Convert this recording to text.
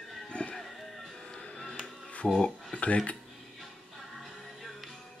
4, click.